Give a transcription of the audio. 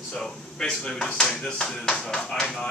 So basically we just say this is I naught.